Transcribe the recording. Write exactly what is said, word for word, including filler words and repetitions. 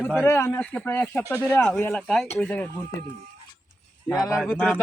ভিতরে আমি আজকে প্রায় এক সপ্তাহ ধরে ওই এলাকায় ওই জায়গায় ঘুরতে দিই। না।